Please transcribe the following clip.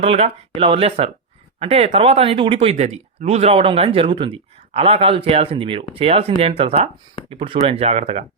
జనరల్గా ఇలా వదిలేస్తారు, అంటే తర్వాత అనేది ఊడిపోయిద్ది, అది లూజ్ రావడం కానీ జరుగుతుంది. అలా కాదు చేయాల్సింది. మీరు చేయాల్సింది ఏంటి తెలుసా? ఇప్పుడు చూడండి జాగ్రత్తగా.